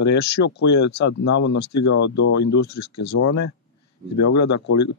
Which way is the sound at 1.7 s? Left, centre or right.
Left.